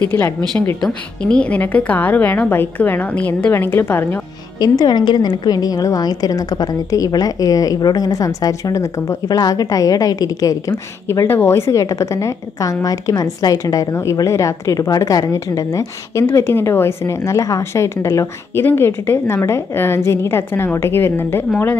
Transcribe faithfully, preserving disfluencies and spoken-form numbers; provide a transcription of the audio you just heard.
യൂണിവേഴ്സിറ്റിയിൽ അഡ്മിഷൻ കിട്ടും. ഇനി നിനക്ക് കാറ് വേണോ ബൈക്ക് വേണോ, നീ എന്ത് വേണമെങ്കിലും പറഞ്ഞോ, എന്ത് വേണമെങ്കിലും നിനക്ക് വേണ്ടി ഞങ്ങൾ വാങ്ങിത്തരുന്നൊക്കെ പറഞ്ഞിട്ട് ഇവളെ ഇവളോട് ഇങ്ങനെ സംസാരിച്ചുകൊണ്ട് നിൽക്കുമ്പോൾ ഇവളാകെ ടയേർഡായിട്ടിരിക്കുകയായിരിക്കും. ഇവളുടെ വോയിസ് കേട്ടപ്പോൾ തന്നെ കാങ്മാരിക്ക് മനസ്സിലായിട്ടുണ്ടായിരുന്നു ഇവൾ രാത്രി ഒരുപാട് കരഞ്ഞിട്ടുണ്ടെന്ന്. എന്ത് പറ്റി നിന്റെ വോയിസിന്, നല്ല ഹാഷായിട്ടുണ്ടല്ലോ. ഇതും കേട്ടിട്ട് നമ്മുടെ ജെനിയുടെ അച്ഛൻ അങ്ങോട്ടേക്ക് വരുന്നുണ്ട്. മോളെ